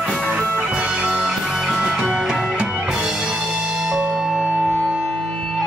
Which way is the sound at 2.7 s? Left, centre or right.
Centre.